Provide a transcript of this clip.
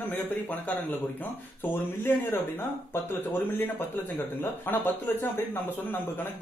மிகப்பெரிய பணக்காரங்களை குறிக்கும். ஸோ ஒரு மில்லியனியர் அப்படின்னா 10 லட்சம், ஒரு மில்லியனா 10 லட்சம் கரெக்ட்டுங்களா? ஆனா 10 லட்சம் அப்படின்னு நம்ம சொன்ன நம்ம கணக்கு.